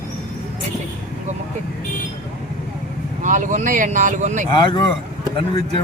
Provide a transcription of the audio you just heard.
వేసేయ్. ఇంకో ముక్క. నాలుగు ఉన్నాయి, నాలుగు ఉన్నాయి. ఆగు, కనిపించే.